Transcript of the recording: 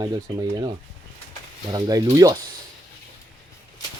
Idol sa may ano, Barangay Luyos.